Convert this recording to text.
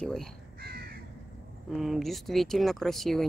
Действительно красивый.